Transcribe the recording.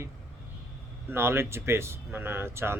Knowledge base మన channel.